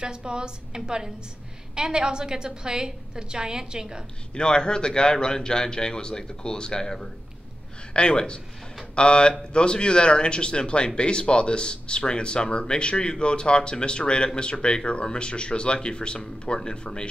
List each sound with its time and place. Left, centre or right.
0.0 s a woman's voice: right
4.4 s speech: left
7.9 s speech: left